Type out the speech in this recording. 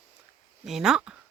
นี่เนาะ